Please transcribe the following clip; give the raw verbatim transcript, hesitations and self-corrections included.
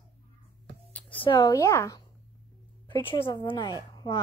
So, yeah. Preachers of the Night. Wow.